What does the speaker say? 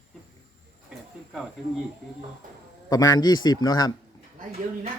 18 19ถึง20อยู่ ประมาณ 20เนาะครับ ไร่เดียวนี่นะ